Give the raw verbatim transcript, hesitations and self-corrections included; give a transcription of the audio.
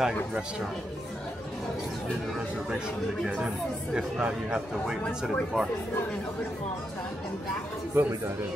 Italian restaurant. You need a reservation to get in. If not, you have to wait and sit at the bar. But we got in.